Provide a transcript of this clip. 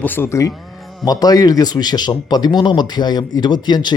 പുസ്തകത്തിൽ മത്തായി എഴുതിയ സുവിശേഷം 13-ാം അധ്യായം 25,